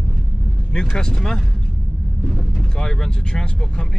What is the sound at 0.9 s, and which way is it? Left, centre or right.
Speech, centre.